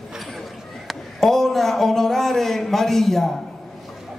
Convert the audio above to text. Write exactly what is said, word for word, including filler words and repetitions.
Ona Onorare Maria.